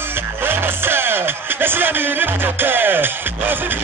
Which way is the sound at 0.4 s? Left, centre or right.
Right.